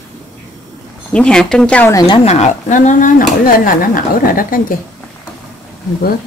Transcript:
Những hạt trân châu này nó nở, nó nổi lên là nó nở rồi đó các anh chị. Mình vớt.